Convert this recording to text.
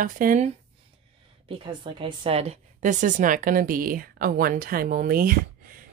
In, because like I said, this is not going to be a one-time only.